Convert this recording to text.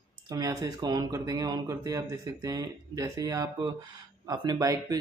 तो हम यहाँ से इसको ऑन कर देंगे। ऑन करते ही आप देख सकते हैं जैसे ही आप अपने बाइक पे।